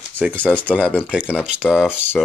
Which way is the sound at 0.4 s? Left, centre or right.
Left.